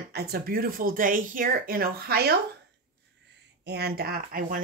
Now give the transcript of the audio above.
It's a beautiful day here in Ohio, and I want